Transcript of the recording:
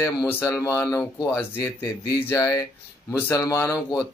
मुसलमानों को अजियतें दी जाए, मुसलमानों को।